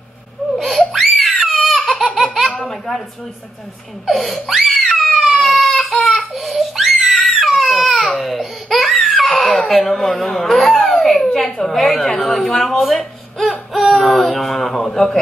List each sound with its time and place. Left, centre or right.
0.5 s baby cry: centre
2.0 s laughter: centre
2.5 s a sound: centre
4.0 s laughter: centre
5.5 s baby cry: centre
8.1 s laughter: centre
9.1 s baby laughter: centre
9.6 s speech: centre
14.9 s a man's voice: centre